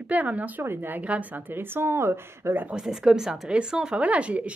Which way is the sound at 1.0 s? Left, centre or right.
Right.